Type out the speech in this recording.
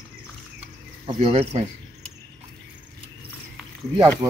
Of your reference. To be at.